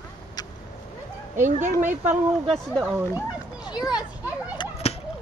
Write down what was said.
Angel, may panghugas doon. Kira's here.